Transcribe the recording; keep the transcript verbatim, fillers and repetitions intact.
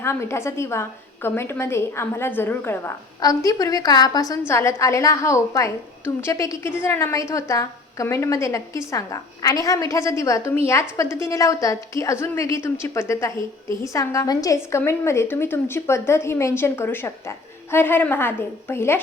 हा मिठाचा दिवा कमेंटमध्ये आम्हाला जरूर कळवा. अगदी पूर्वी काळापासून चालत आलेला हा उपाय तुमच्यापैकी किती जणांना माहीत होता? कमेंटमध्ये नक्कीच सांगा. आणि हा मिठाचा दिवा तुम्ही याच पद्धतीने लावतात की अजून वेगळी तुमची पद्धत आहे तेही सांगा. म्हणजेच कमेंटमध्ये तुम्ही तुमची पद्धत ही मेन्शन करू शकता. हर हर महादेव. पहिल्या.